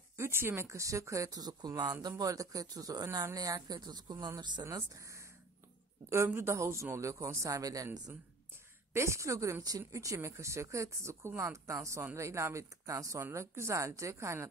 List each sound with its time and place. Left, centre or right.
0.2 s speech: right
4.3 s speech: right
6.0 s speech: right
8.9 s speech: right
13.2 s speech: right